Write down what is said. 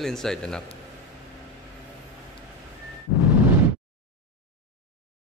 Inside, anak.